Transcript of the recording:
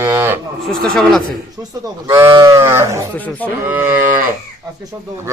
সুস্থ সবল আছে? সুস্থ তো অবশ্যই। সুস্থ সুস্থ। আজকে সব।